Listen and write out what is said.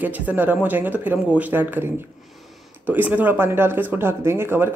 अच्छे से नरम हो जाएंगे तो फिर हम गोश्त ऐड करेंगे। तो इसमें थोड़ा पानी डाल के इसको ढक देंगे, कवर।